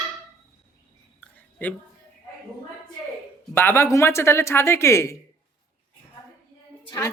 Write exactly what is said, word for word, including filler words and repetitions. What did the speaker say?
বাবা ঘুমাচ্ছে, তাহলে ছাদে কে?